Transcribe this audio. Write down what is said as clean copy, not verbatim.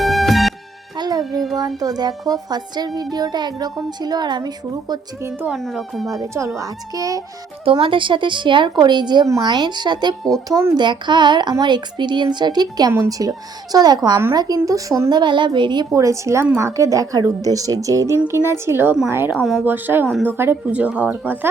Hello everyone, তো দেখো ফার্স্টের ভিডিওটা একরকম ছিল আর আমি শুরু করছি কিন্তু অন্যরকমভাবে। চলো আজকে তোমাদের সাথে শেয়ার করি যে মায়ের সাথে প্রথম দেখার আমার এক্সপিরিয়েন্সটা ঠিক কেমন ছিল। সো দেখো, আমরা কিন্তু সন্ধ্যাবেলা বেরিয়ে পড়েছিলাম মাকে দেখার উদ্দেশ্যে, যেই দিন কিনা ছিল মায়ের অমাবস্যায় অন্ধকারে পুজো হওয়ার কথা।